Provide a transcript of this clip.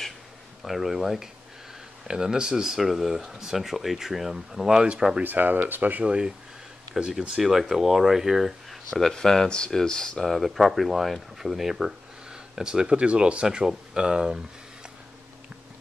I really like. And then this is sort of the central atrium, and a lot of these properties have it, especially because you can see like the wall right here, or that fence is the property line for the neighbor. And so they put these little central